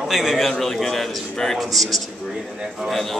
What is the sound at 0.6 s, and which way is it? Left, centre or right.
A man's voice, centre.